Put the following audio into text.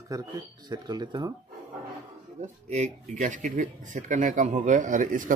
करके सेट कर लेता हूँ। एक गैसकेट भी सेट करने का काम हो गया और इसका।